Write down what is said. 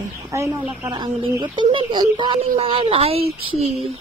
Ay, nung nakaraang linggo. Tingnan niyo, ang daming mga lychee.